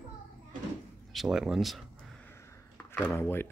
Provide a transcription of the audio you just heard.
There's a light lens. I've got my white